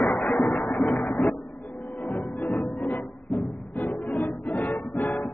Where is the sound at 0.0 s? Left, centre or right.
Centre.